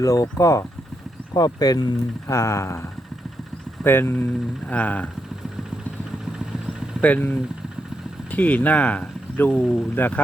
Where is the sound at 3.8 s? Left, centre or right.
Left.